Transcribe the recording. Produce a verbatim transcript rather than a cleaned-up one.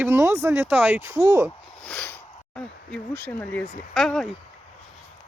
І в нос залітають, фу. А, і в уші налізли. Ай.